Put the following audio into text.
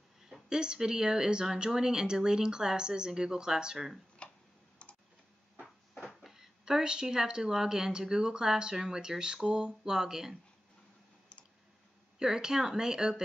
This video is on joining and deleting classes in Google Classroom. First, you have to log in to Google Classroom with your school login. Your account may open.